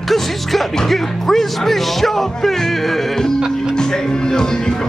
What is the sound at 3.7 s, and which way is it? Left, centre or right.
Speech, centre.